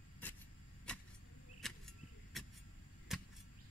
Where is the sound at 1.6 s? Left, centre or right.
Centre.